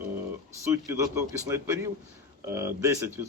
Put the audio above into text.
Суть підготовки снайперів: 10%